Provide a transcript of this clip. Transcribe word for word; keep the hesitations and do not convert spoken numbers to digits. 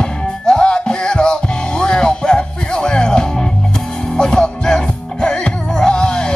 I get a real bad feeling. Something just ain't right.